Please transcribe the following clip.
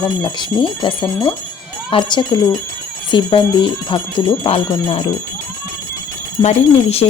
లక్ష్మీ ప్రసన్న, అర్చకులు, సిబ్బంది, భక్తులు పాల్గొన్నారు. మరిన్ని విశేష.